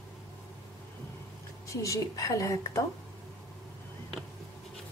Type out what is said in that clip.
تيجي بحال هكذا.